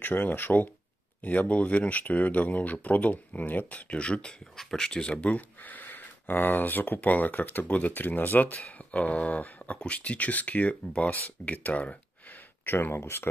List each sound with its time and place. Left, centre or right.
0.0 s speech: left; by 5.1 s centre
5.1 s speech: left
12.6 s speech: left